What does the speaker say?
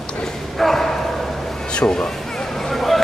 生姜。